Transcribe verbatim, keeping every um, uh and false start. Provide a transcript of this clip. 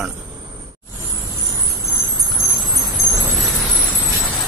ആണ്.